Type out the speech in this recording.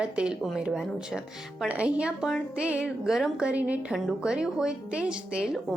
તેલ ઉમેરવાનું છે, પણ અહીંયા પણ તેલ ગરમ કરીને ઠંડુ કર્યું હોય તે જ તેલ.